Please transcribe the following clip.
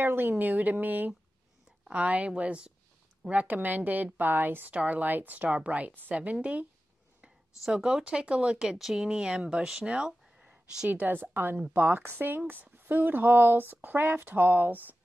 Fairly new to me. I was recommended by Starlight Starbright 70. So go take a look at Jeannie M. Bushnell. She does unboxings, food hauls, craft hauls.